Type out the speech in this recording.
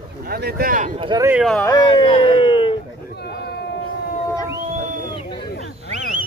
¿Dónde está? ¡Allá arriba! ¡Eh!